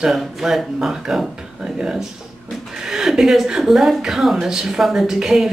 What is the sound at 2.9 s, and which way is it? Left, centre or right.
Speech, centre.